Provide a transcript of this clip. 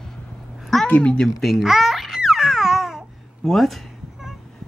Give me them fingers. What?